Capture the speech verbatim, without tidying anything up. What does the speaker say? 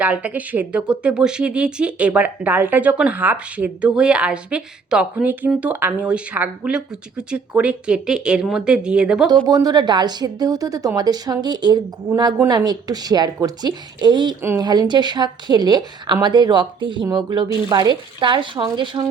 ডালটাকে সেদ্ধ করতে বসিয়ে দিয়েছি। এবার ডালটা যখন হাফ সেদ্ধ হয়ে আসবে তখনই কিন্তু আমি ওই শাকগুলো কুচি কুচি করে কেটে এর মধ্যে দিয়ে দেবো। তো বন্ধুরা, ডাল সেদ্ধ হতে হতে তোমাদের সঙ্গে এর গুণাগুণ আমি একটু শেয়ার করছি। এই হেলেঞ্চা শাক খেলে আমাদের রক্তে হিমোগ্লোবিন বাড়ে, তার সঙ্গে সঙ্গে।